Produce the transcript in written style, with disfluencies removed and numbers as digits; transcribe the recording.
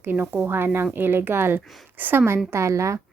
Kinukuha ng illegal. Samantala,